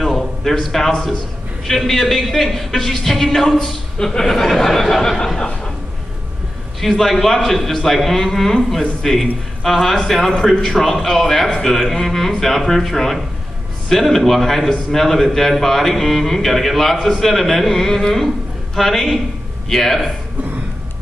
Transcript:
Their spouses. Shouldn't be a big thing, but she's taking notes. She's like watching, just like, mm-hmm, let's see. Uh-huh, soundproof trunk. Oh, that's good. Mm-hmm, soundproof trunk. Cinnamon will hide the smell of a dead body. Mm-hmm, gotta get lots of cinnamon. Mm-hmm. Honey? Yes.